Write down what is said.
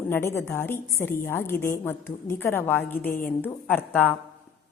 ನಡೆದ ದಾರಿ ಸರಿಯಾಗಿದೆ ಮತ್ತು ನಿಖರವಾಗಿದೆ ಎಂದು ಅರ್ಥ.